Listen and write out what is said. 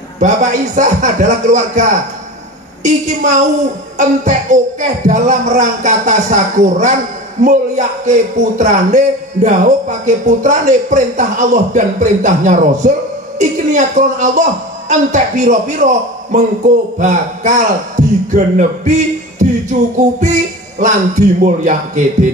Bapak Isa adalah keluarga. Iki mau entek okeh dalam rangka tasakuran, mulyake putrane, ndaupake putrane, perintah Allah dan perintahnya Rasul. Iki niat krono Allah, entek piro-piro mengko bakal digenepi, dicukupi lan dimulyake.